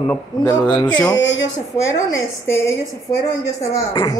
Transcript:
No, lo denunció. Ellos se fueron, yo estaba.